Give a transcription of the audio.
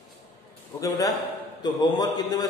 Okay बेटा, तो homework कितने बजे?